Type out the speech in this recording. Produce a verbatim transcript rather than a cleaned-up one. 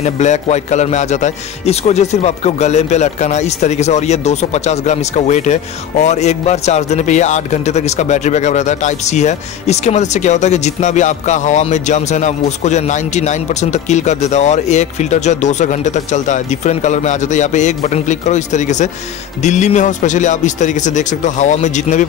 Black white colour में आ जाता है। इसको जो सिर्फ आपको गले पे लटकाना है इस तरीके से, और ये दो सौ पचास ग्राम इसका वेट है और एक बार चार्ज देने पे ये आठ घंटे तक इसका बैटरी बैकअप रहता है। टाइप सी है। इसके मदद से क्या होता है कि जितना भी आपका हवा में जर्म्स है ना उसको जो है निन्यानवे परसेंट तक किल कर देता है और एक फिल्टर जो है दो सौ घंटे तक चलता है। डिफरेंट कलर में आ जाता है। यहाँ पे एक बटन क्लिक करो इस तरीके से। दिल्ली में हो स्पेशली आप इस तरीके से देख सकते हो हवा में जितने भी।